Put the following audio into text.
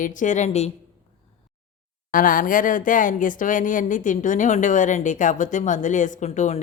ఏడ్చారండి. మా నాన్నగారు అయితే ఆయనకి ఇష్టమైనవి అన్నీ తింటూనే ఉండేవారండి. కాకపోతే మందులు వేసుకుంటూ.